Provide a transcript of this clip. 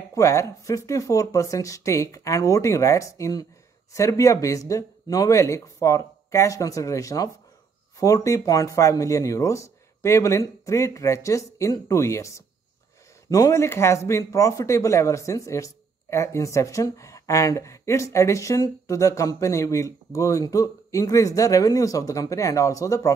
Acquire 54% stake and voting rights in Serbia-based Novelic for cash consideration of 40.5 million euros payable in 3 tranches in 2 years. Novelic has been profitable ever since its inception, and its addition to the company will going to increase the revenues of the company and also the